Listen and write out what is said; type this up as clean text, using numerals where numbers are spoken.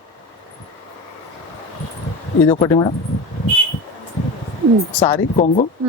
ఇది ఒకటి madam, sorry కొంగు.